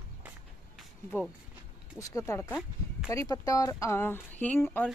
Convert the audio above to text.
वो उसका तड़का, करी पत्ता और हींग और।